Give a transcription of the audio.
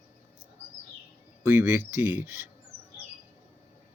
ওই ব্যক্তির।